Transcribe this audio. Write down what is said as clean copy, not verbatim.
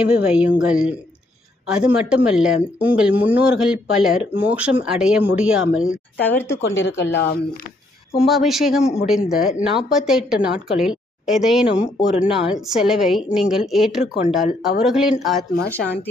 நினைவு வையுங்கள். அது மட்டுமல்ல, உங்கள் முன்னோர்கள் பலர் மோட்சம் அடைய முடியாமல் தவிர்த்து கொண்டிருக்கலாம். கும்பாபிஷேகம் முடிந்த 48 நாட்களில் ஏதேனும் ஒரு நாள் செலவை நீங்கள் ஏற்றுக்கொண்டால் அவர்களின் ஆத்மா சாந்தி.